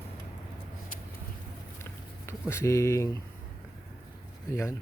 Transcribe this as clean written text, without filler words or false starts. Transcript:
Ito kasing ayan.